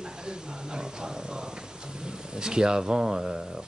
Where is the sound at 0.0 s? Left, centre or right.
Right.